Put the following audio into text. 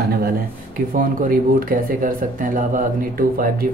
आने वाले हैं कि फ़ोन को रिबूट कैसे कर सकते हैं लावा अग्नि 2 5G।